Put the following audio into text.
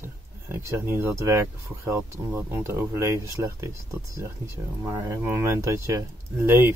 Ik zeg niet dat werken voor geld om te overleven slecht is. Dat is echt niet zo. Maar op het moment dat je leeft.